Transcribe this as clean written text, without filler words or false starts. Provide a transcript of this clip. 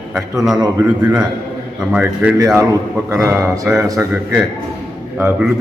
ಅಷ್ಟು ನಾನು ಅಭಿವೃದ್ಧಿನ ನಮ್ಮ ಹೆಗ್ಗಳ್ಳಿ ಹಾಲು ಉತ್ಪಾದಕರ ಸಹಾಯ ಸಂಘಕ್ಕೆ ಅಭಿವೃದ್ಧಿ.